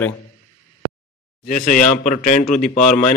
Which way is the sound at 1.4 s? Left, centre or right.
Left.